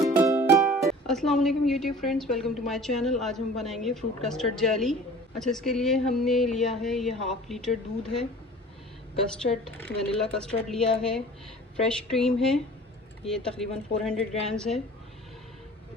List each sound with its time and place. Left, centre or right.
0.0 s speech: centre
9.4 s speech: centre